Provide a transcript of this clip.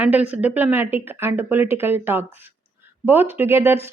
Handles diplomatic and political talks. Both together.